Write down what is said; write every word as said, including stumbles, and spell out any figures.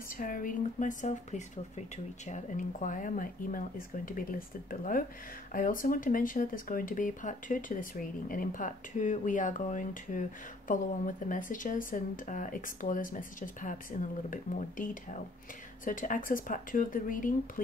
Tarot reading with myself, please feel free to reach out and inquire. My email is going to be listed below. I also want to mention that there's going to be a part two to this reading, and in part two we are going to follow on with the messages and uh, explore those messages perhaps in a little bit more detail. So to access part two of the reading, please